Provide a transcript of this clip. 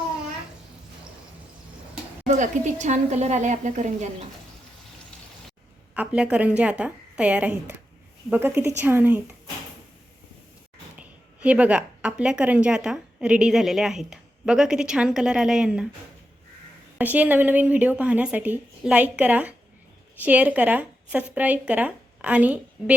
बघा किती छान कलर आलाय आपल्या करंज्यांना. आपल्या करंज्या आता तयार आहेत. बघा किती छान आहेत. हे बघा, आपल्या करंज्या आता रेडी झालेल्या आहेत. बघा किती छान कलर आला यांना. असे नवीन नवीन व्हिडिओ पाहण्यासाठी लाईक करा, शेअर करा, सबस्क्राईब करा आणि.